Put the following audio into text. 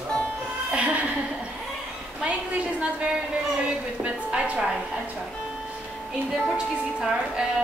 My English is not very, very, very good, but I try. In the Portuguese guitar,